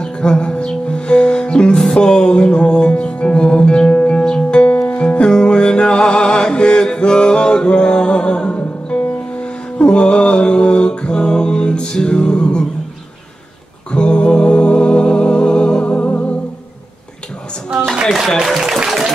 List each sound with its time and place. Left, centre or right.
0.0 s music: left
9.8 s mantra: left
13.9 s music: left
18.6 s a sound: centre